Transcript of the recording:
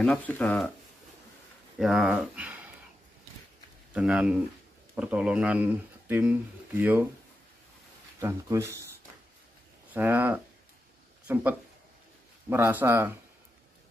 Zainab sudah ya, dengan pertolongan tim Gio dan Gus, saya sempat merasa.